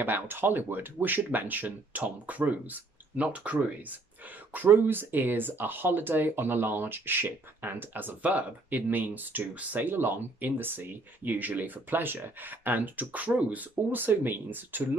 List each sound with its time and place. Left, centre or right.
0.0 s speech: right